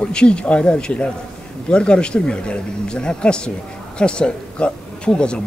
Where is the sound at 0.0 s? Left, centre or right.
Centre.